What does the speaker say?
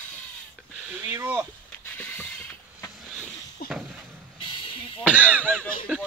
Hero.